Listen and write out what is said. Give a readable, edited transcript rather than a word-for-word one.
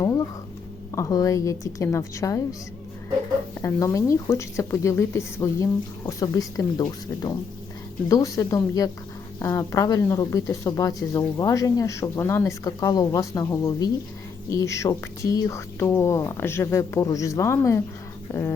Але я тільки навчаюсь. Но мені хочеться поділитись своїм особистим досвідом. Досвідом, як правильно робити собаці зауваження, щоб вона не скакала у вас на голові, і щоб ті, хто живе поруч з вами,